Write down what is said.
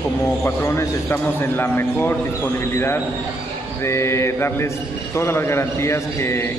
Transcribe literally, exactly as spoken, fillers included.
Como patrones estamos en la mejor disponibilidad de darles todas las garantías que,